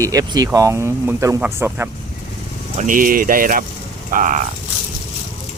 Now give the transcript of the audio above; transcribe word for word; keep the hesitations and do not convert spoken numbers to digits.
FC ของเมืองตะลุงผักสดครับ วันนี้ได้รับอ่า